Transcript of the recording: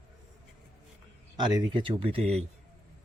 আর এদিকে চুবড়িতে এই।